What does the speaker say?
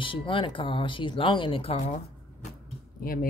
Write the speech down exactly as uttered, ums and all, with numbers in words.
She wanna call. She's longing to call. Yeah, maybe.